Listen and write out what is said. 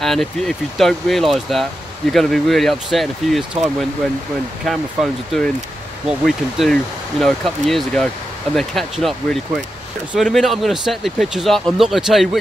And if you don't realise that, you're going to be really upset in a few years' time when camera phones are doing what we can do, a couple of years ago, and they're catching up really quick. So in a minute I'm going to set the pictures up. I'm not going to tell you which